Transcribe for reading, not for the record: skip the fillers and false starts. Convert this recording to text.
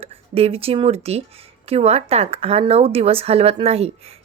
देवीची मूर्ती किंवा टाक हा 9 दिवस हलवत नाही.